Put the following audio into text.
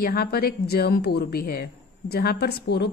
यहाँ पर एक जर्म पोर भी है जहां पर